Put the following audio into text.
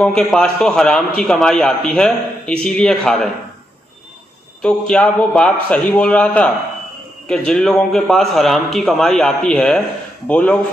के पास तो हराम की कमाई आती है, इसीलिए खा रहे हैं। तो क्या वो बाप सही बोल रहा था कि जिन लोगों के पास हराम की कमाई आती है वो लोग?